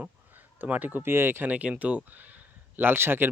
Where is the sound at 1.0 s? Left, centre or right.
Right.